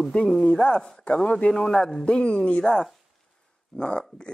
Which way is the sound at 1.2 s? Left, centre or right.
Left.